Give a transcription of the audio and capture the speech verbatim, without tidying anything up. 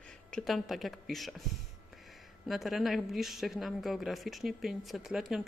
Czytam tak, jak pisze. Na terenach bliższych nam geograficznie pięćsetletnią.